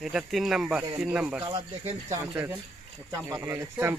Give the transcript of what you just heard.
এটা 3 number, 3 number. Colour দেখেন, চাম দেখেন, চাম পাতলা দেখছেন।